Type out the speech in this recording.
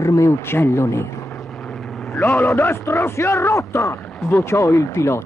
Uccello nero. L'ala destra si è rotta! Vociò il pilota.